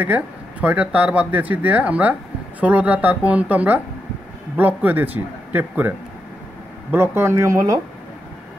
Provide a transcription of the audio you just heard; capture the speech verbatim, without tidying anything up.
থেকে ছয়টা তার বাদ দিয়েছি, দিয়ে আমরা ষোলোটা তার পর্যন্ত আমরা ব্লক করে দিয়েছি টেপ করে। ব্লক করার নিয়ম হলো।